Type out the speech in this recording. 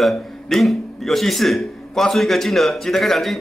0游戏4，刮出一个金额，即得该奖金。